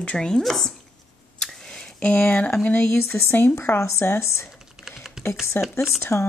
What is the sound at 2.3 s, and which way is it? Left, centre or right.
Speech, left.